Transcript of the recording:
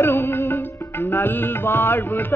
நல்வாழ்வு.